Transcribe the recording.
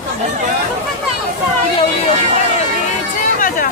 우리 여기 빨리 여기 체험하자.